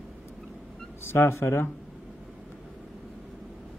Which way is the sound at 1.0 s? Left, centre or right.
Left.